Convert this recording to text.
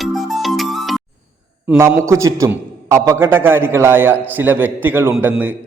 നമുക്ക് ചുറ്റും അപകടകാരികളായ ചില വ്യക്തികളുണ്ടെന്ന്.